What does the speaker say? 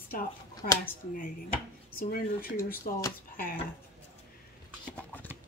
Stop procrastinating. Surrender to your soul's path.